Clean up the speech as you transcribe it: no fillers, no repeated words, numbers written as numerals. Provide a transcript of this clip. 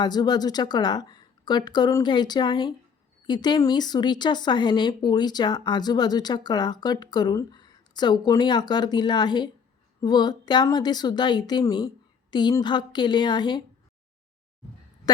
आजूबाजूच्या कडा कट करून घ्यायच्या आहे. इथे मी सुरीच्या साहाय्याने पोळीच्या आजूबाजूच्या कडा कट करून चौकोनी आकार दिला आहे व त्यामध्ये सुद्धा इथे मी 3 भाग केले आहे.